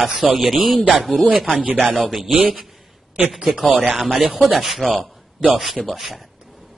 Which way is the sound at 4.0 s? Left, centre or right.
Centre.